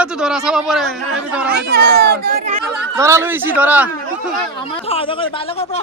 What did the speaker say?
এইটো দৰা চাব পাৰে, এইটো দৰা, এইটো দৰা। দৰা লৈ আহিছি, দৰা।